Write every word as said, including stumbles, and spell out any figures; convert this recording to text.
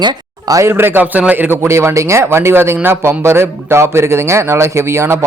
Oil break ஆப்ஷனில் இருக்கக்கூடிய வண்டிங்க. வண்டி பார்த்தீங்கன்னா பம்பரு டாப் இருக்குதுங்க. நல்லா ஹெவியான.